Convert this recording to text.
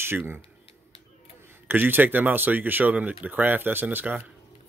Shooting. Could you take them out so you could show them the craft that's in the sky?